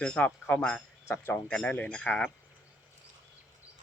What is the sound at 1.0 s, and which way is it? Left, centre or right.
Speech, left.